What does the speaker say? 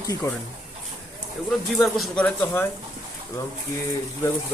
কি করেন? এগুলো দুইবার গোসল করাইতে হয় এবং কি দুইবার গোসল।